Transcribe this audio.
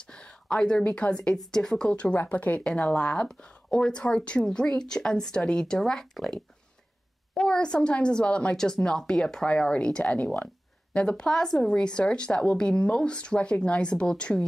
either because it's difficult to replicate in a lab or it's hard to reach and study directly. Or sometimes as well, it might just not be a priority to anyone. Now, the plasma research that will be most recognizable to